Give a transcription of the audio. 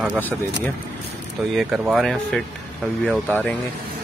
धागा सा दे दिया, तो ये करवा रहे हैं फिट, अभी भी उतारेंगे।